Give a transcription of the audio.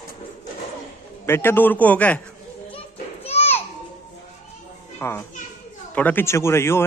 बेटे दूर को हो गए। हाँ थोड़ा पीछे को रही हो।